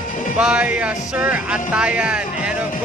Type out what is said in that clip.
by Sir Atayan. And of